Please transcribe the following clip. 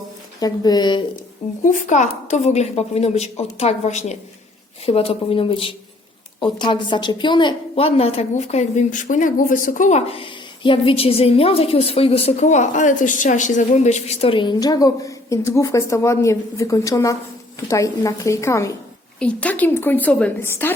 Jakby główka, to w ogóle chyba powinno być o tak właśnie, chyba to powinno być o tak zaczepione. Ładna ta główka, jakby mi przypomina głowę sokoła. Jak wiecie, Zane miał takiego swojego sokoła, ale też trzeba się zagłębiać w historię Ninjago, więc główka jest to ładnie wykończona tutaj naklejkami. I takim końcowym.